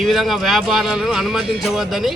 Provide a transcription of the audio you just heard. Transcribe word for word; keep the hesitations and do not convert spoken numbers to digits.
ఈ విధంగా వ్యాపారాలను అనుమతించవద్దని.